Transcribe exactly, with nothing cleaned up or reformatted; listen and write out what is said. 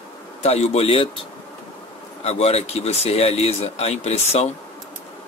Tá aí o boleto. Agora aqui você realiza a impressão.